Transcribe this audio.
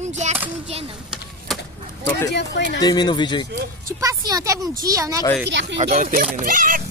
Um dia assim, um dia não. Então, Um dia foi não. Termina o vídeo aí. Tipo assim, ó, teve um dia, né, que eu queria aprender. Agora termina.